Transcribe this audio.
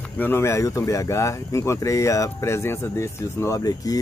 Meu nome é Ailton BH, encontrei a presença desses nobres aqui.